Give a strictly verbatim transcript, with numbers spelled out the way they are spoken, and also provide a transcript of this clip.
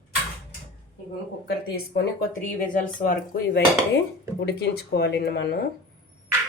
ఇగో cooker తీసుకొని ఒక three whistles వరకు ఇవైతే ఉడికించుకోవాలండి మనం.